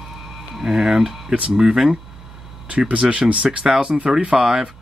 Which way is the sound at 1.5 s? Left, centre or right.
Centre.